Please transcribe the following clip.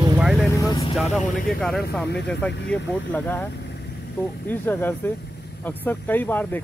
तो wild animals ज़्यादा होने के कारण सामने जैसा कि ये बोर्ड लगा है, तो इस जगह से अक्सर कई बार देखा।